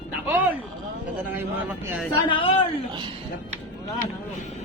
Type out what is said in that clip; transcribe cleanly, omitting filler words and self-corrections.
All! Ganda na nga yung mga laki ay. Sana all!